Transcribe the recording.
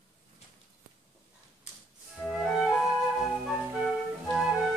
(no speech)